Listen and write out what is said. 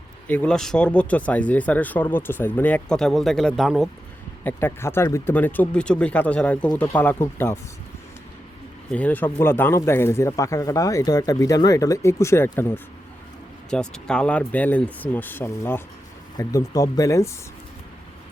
এগুলো সর্বোচ্চ সাইজ, রেসারের সর্বোচ্চ সাইজ, মানে এক কথায় বলতে গেলে দানব। একটা খাঁচার ভিত্তি মানে 24-24 খাঁচা ছাড়া কবুতর পালা খুব টাফ। এখানে সবগুলো দানব দেখা যাচ্ছে। এটা পাখা কাটা, এটাও একটা বিডার নয়, এটা হলো 21-এর একটা নর। Just colour balance মাশাআল্লাহ, একদম টপ ব্যালেন্স।